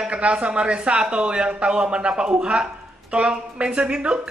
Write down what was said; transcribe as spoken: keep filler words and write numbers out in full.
Yang kenal sama Reza atau yang tahu sama Napa U H, tolong mentionin dong.